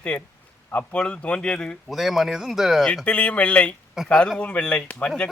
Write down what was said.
அப்பொழுது தோன்றியது உதயமானியது இந்த இட்லியும் வெள்ளை, கருவும் வெள்ளை, மஞ்சள்.